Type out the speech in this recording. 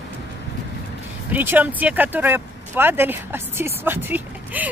Причем те, которые падали, а здесь смотри,